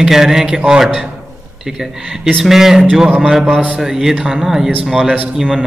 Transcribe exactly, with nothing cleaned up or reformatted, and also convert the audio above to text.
कह रहे हैं कि ऑड, ठीक है। इसमें जो हमारे पास ये था ना, ये स्मॉलेस्ट इवन।